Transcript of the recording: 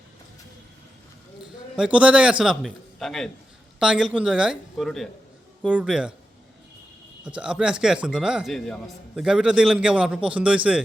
ভাই, কোথায় থেকে আসছেন আপনি? টাঙ্গাইল। টাঙ্গাইল কোন জায়গায়? করটিয়া। করটিয়া। আচ্ছা, আপনি আজকে আসছেন তো না? জি জি, আমার। তো গাড়িটা দেখলেন কেমন, আপনার পছন্দ হয়েছে?